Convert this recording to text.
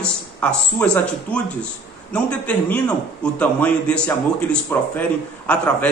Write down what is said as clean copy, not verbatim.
As suas atitudes não determinam o tamanho desse amor que eles proferem através